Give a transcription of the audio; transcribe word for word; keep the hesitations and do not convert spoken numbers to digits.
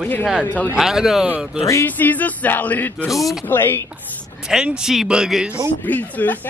What you had? Tell I had uh, the three Caesar salad, two plates, ten cheeseburgers, two pizzas.